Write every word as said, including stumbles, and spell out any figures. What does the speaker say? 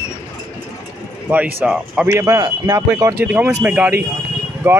भाई साहब। अभी अब मैं आपको एक और चीज़ दिखाऊँ, इसमें गाड़ी गाड़ी।